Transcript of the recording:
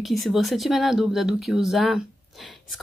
Que se você tiver na dúvida do que usar,